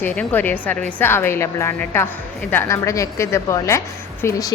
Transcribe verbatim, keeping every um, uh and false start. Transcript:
ചേരും. Courier service available ആണ് കേട്ടോ. ഇതാ നമ്മുടെ നെക്ക് ഇതുപോലെ ഫിനിഷ്.